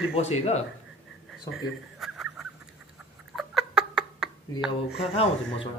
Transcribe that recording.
बसेँ ल, सक्यो। अब कहाँ आउँछ मसौडा?